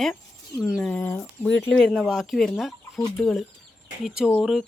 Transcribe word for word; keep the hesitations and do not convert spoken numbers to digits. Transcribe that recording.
വീട്ടിൽ വരുന്ന ബാക്കി വരുന്ന ഫുഡുകൾ, ഈ ചോറ്.